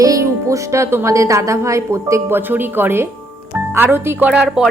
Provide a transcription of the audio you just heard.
এই উপোসটা তোমাদের দাদাভাই প্রত্যেক বছরই করে। আরতি করার পর।